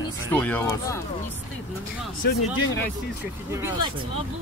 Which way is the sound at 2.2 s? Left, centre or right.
Left.